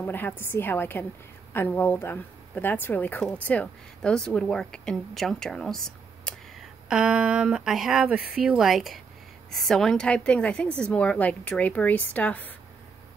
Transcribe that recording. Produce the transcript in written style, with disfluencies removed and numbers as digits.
I'm going to have to see how I can unroll them. But that's really cool too. Those would work in junk journals. I have a few like sewing type things. I think this is more like drapery stuff.